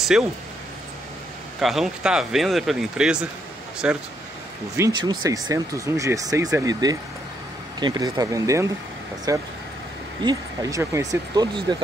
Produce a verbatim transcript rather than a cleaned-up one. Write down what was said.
Seu carrão que está à venda pela empresa, certo? O vinte e um seiscentos um G seis L D que a empresa está vendendo, tá certo? E a gente vai conhecer todos os detalhes.